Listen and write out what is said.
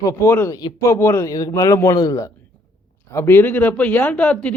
இப்போ போகிறது இதுக்கு முன்னாடி போனதில்லை. அப்படி இருக்கிறப்ப ஏன்டா?